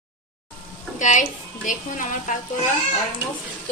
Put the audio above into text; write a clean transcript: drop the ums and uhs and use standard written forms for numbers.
Guys দেখুন আমার pakora almost.